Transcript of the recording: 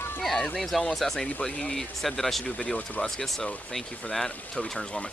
Yeah, his name's Elmo Assassin 80, but he said that I should do a video with Tobuscus, so thank you for that. Toby Turner's one of my